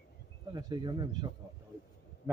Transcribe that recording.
A feleségem nem is akarta, hogy.